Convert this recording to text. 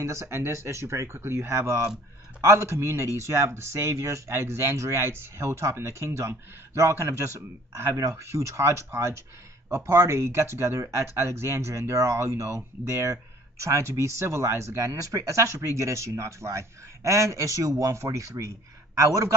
In this issue, very quickly, you have all the communities. You have the Saviors, Alexandriites, Hilltop, and the Kingdom. They're all kind of just having a huge hodgepodge, a party, get together at Alexandria, and they're all, you know, they're trying to be civilized again. And it's actually a pretty good issue, not to lie. And issue 143. I would have